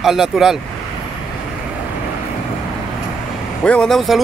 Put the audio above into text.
Al natural. Voy a mandar un saludo.